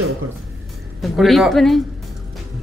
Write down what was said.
グリップね。